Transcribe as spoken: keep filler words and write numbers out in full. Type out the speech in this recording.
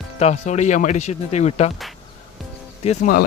Taswadi M I D सीतनं ते विटा, तेच मला.